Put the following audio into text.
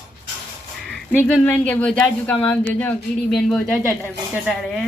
નિકુંજબેન કે બહુ જાજુ કામ આપજો. જો કીડી બેન બહુ જાજા ટાઈમે ચટાડે.